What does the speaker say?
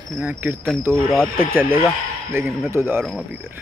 यहाँ कीर्तन तो रात तक चलेगा, लेकिन मैं तो जा रहा हूँ अभी घर।